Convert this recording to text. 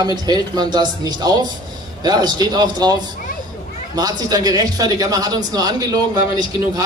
Damit hält man das nicht auf. Ja, es steht auch drauf. Man hat sich dann gerechtfertigt, ja, man hat uns nur angelogen, weil wir nicht genug